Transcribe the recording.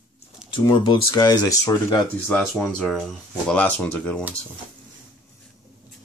Two more books, guys. I swear to God, these last ones are, well, the last one's a good one, so.